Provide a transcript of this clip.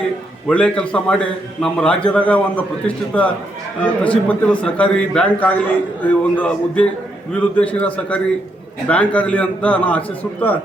ಒಳ್ಳೆಯ ಕೆಲಸ ಮಾಡಿ ನಮ್ಮ ರಾಜ್ಯದಾಗ ಒಂದು ಪ್ರತಿಷ್ಠಿತ ಕೃಷಿ ಪತ್ತಿನ ಸಹಕಾರಿ ಬ್ಯಾಂಕ್ ಆಗಲಿ, ಒಂದು ವಿವಿಧ ಉದ್ದೇಶಗಳ ಸಹಕಾರಿ ಬ್ಯಾಂಕ್ ಆಗಲಿ ಅಂತ ನಾನು ಆಶಿಸುತ್ತಾ.